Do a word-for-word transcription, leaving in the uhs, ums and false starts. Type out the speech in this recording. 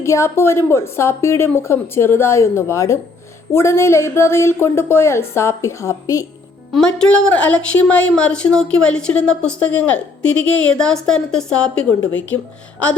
Gap വരുമ്പോൾ സാപ്പിയുടെ മുഖം ചെറുതായൊന്ന് വാടും. ഉടനെ ലൈബ്രറിയിൽ കൊണ്ടുപോയാൽ സാപ്പി ഹാപ്പി. മറ്റുള്ളവർ അലക്ഷ്യമായി മറിച്ചു നോക്കി വലിച്ചിടുന്ന പുസ്തകങ്ങൾ തിരികെ യഥാസ്ഥാനത്ത് സാപ്പി കൊണ്ടുവയ്ക്കും. അത്.